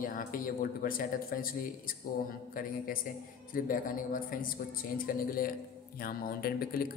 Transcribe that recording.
यहाँ पे ये वॉलपेपर सेट है। तो फ्रेंड्स इसको हम करेंगे कैसे, इसलिए बैक आने के बाद फ्रेंड्स इसको चेंज करने के लिए यहाँ माउंटेन पे क्लिक।